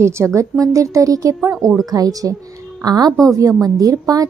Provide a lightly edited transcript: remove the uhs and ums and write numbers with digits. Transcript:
જે જગત મંદિર તરીકે પણ ઓળખાય છે. આ ભવ્ય મંદિર 5